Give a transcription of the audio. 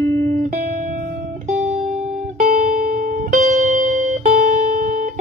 (no speech)